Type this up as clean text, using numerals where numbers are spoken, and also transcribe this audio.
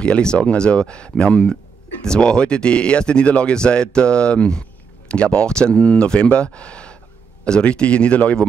Ehrlich sagen, also wir haben, das war heute die erste Niederlage seit, ich glaube, 18. November. Also richtige Niederlage, wo